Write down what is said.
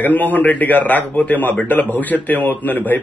జగన్మోహన్ రెడ్డి గారు రాకపోతే మా బిడ్డల భవిష్యత్తు ఏమవుతుందని.